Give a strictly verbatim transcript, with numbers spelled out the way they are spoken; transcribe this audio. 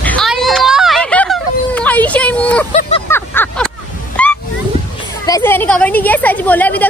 वैसे मैंने कवर नहीं किया, सच बोला अभी तक।